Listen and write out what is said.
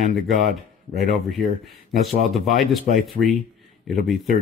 Hand of God right over here. Now, so I'll divide this by 3. It'll be